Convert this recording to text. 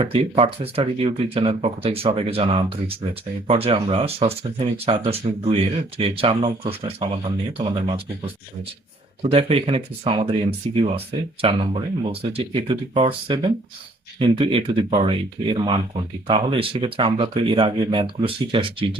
শিক্ষার্থী, Partha study YouTube channel পক্ষ থেকে সবাইকে জানাই আন্তরিক শুভেচ্ছা। এই পর্যায়ে আমরা ষষ্ঠ শ্রেণীর 4.2 এর যে 4 নং প্রশ্নের সমাধান নিয়ে তোমাদের মাঝে উপস্থিত হয়েছে। তো দেখো, এখানে কিছু আমাদের এমসিকিউ আছে। 4 নম্বরে বলছে যে a to the power 7 into a to the power 8 এর মান কোনটি? তাহলে সেক্ষেত্রে আমরা তো এর আগে ম্যাথগুলো শিখে আসছি।